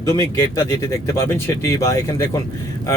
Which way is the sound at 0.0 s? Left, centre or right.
Centre.